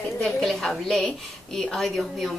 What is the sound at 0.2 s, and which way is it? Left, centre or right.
A woman's voice, centre.